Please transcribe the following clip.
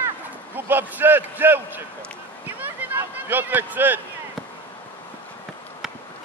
Kuba przed, gdzie ucieka? Piotrek przed!